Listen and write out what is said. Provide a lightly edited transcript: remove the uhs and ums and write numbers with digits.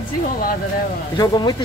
Desenrolada, né, mano? Jogou muito.